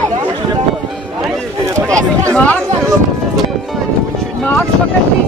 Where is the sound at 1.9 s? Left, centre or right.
Right.